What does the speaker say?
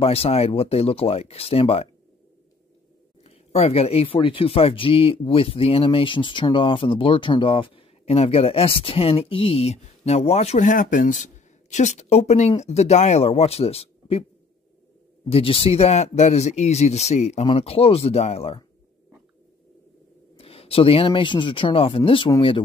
By side what they look like. Stand by. All right, I've got an A42 5G with the animations turned off and the blur turned off, and I've got a S10e. Now watch what happens just opening the dialer. Watch this. Beep. Did you see that? That is easy to see. I'm going to close the dialer. So the animations are turned off. In this one, we had to